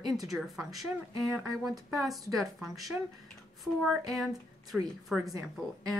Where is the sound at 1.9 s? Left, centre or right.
Centre.